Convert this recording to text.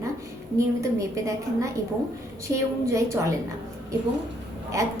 না, নিয়মিত মেপে দেখেন না এবং সেই অনুযায়ী চলেন না এবং এক।